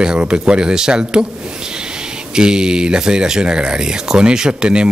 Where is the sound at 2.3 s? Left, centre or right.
Centre.